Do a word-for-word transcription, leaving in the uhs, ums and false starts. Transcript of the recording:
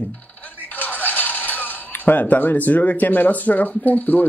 É, tá vendo? Esse jogo aqui é melhor você jogar com controle.